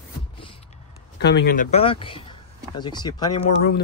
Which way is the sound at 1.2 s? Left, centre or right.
Left.